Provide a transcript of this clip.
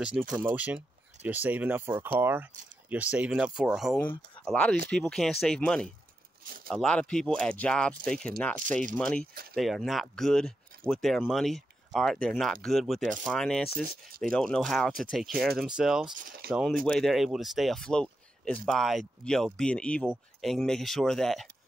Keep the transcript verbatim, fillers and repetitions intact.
This new promotion. You're saving up for a car. You're saving up for a home. A lot of these people can't save money. A lot of people at jobs, they cannot save money. They are not good with their money. All right, they're not good with their finances. They don't know how to take care of themselves. The only way they're able to stay afloat is by, you know, being evil and making sure that